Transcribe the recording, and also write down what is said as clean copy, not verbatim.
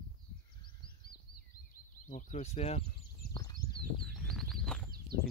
Walk across there. We can